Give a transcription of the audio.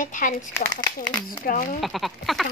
Hands ko kasi strong.